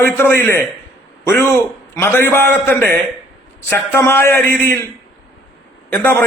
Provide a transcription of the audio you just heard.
പവിത്രതയില്ലേ? ഒരു മതവിഭാഗത്തിന്റെ ശക്തമായ രീതിയിൽ എന്താ പറയുക?